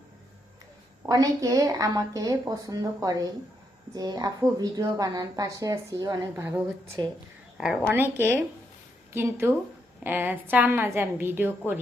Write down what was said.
অনেকে আমাকে পছন্দ করে যে আপু ভিডিও বানান, পাশে আছি, অনেক ভালো হচ্ছে। আর অনেকে কিন্তু চান না যে আমি ভিডিও করি।